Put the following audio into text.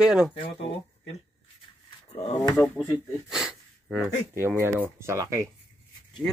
Ano? Kaya mo to, Kil. Grabe daw pusit eh. Tingnan mo yan oh, sa laki.